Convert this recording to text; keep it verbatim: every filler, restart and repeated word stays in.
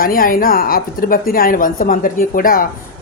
కానీ ఆయన ఆ పితృభక్తిని ఆయన వంశం అందరికీ కూడా.